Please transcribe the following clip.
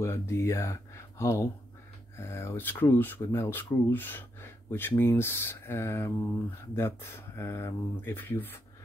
The hull with screws, with metal screws, which means that if you've